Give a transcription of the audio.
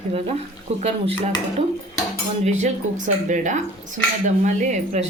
ಇವಾಗ ಕುಕ್ಕರ್ ಮುಚ್ಚಳ ಹಾಕ್ಬಿಟ್ಟು ಒಂದು ವಿಷಲ್ ಕುಗ್ಸೋದು ಬೇಡ, ಸುಮ್ಮನೆ ದಮ್ಮಲ್ಲಿ.